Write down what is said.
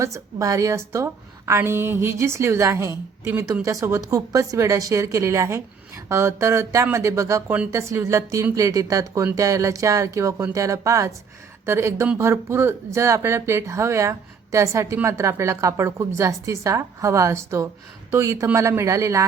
भारी असतो. आणि ही जी स्लीव्ज आहे ती मी तुमच्यासोबत खूपच वेळा शेअर केलेली आहे. तर त्यामध्ये बघा, कोणत्या स्लीव्जला 3 प्लेट येतात, कोणत्या याला 4 किंवा कोणत्या याला 5. तर एकदम भरपूर जर आपल्याला प्लेट हव्या त्यासाठी मात्र आपल्याला कापड खूप जास्तीचा हवा असतो. तो इथं मला मिळालेला.